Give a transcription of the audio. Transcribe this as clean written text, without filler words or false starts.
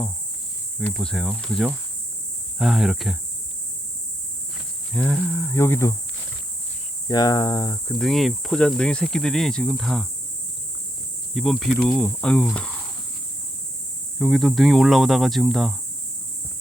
여기 보세요. 그죠? 아, 이렇게. 야, 여기도. 야, 그 능이 포자, 능이 새끼들이 지금 다 이번 비로, 아유, 여기도 능이 올라오다가 지금 다.